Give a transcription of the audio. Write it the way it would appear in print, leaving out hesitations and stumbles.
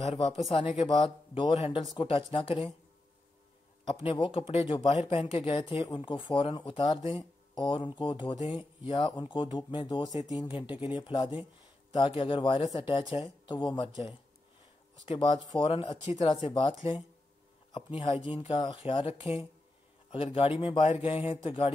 घर वापस आने के बाद डोर हैंडल्स को टच ना करें। अपने वो कपड़े जो बाहर पहन के गए थे उनको फ़ौरन उतार दें और उनको धो दें या उनको धूप में 2 से 3 घंटे के लिए फैला दें ताकि अगर वायरस अटैच है तो वो मर जाए। उसके बाद फ़ौरन अच्छी तरह से बाथ लें, अपनी हाइजीन का ख्याल रखें। अगर गाड़ी में बाहर गए हैं तो गाड़ी।